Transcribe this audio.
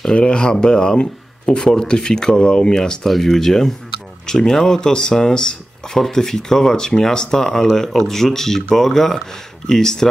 Rehabeam ufortyfikował miasta w Judzie. Czy miało to sens fortyfikować miasta, ale odrzucić Boga i